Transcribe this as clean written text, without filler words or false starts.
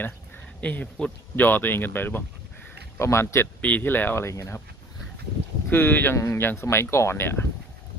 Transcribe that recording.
นะเอ๊ะพูดยอตัวเองกันไปหรือเปล่า ประมาณ7 ปีที่แล้วอะไรเงี้ยนะครับ คืออย่างสมัยก่อนเนี่ย